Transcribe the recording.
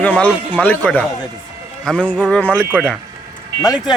মালিক কয়টা? আমি মালিক কয়টা? মালিক তো।